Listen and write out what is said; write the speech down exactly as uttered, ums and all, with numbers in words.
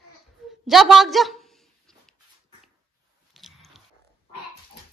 जा भाग जा।